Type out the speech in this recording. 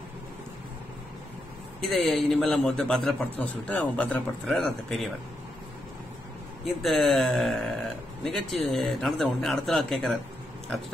இதை இனிமேல் நம்ம வந்து பத்திரப்படுத்தணும்னு சொல்லிட்டு அவன் பத்திரப்படுத்துறார் அந்த பெரியவர். இந்த நிகழ்ச்சி நடந்த உடனே அடுத்த நாள் கேட்கிறார்.